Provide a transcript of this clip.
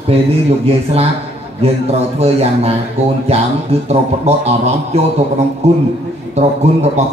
ពេលនេះលោកយាយស្លាប់ យើងត្រូវធ្វើយ៉ាងណាកូនចៅគឺត្រូវផ្ដោតអារម្មណ៍ចូលទៅក្នុងគុណ ត្រូវគុណរបស់។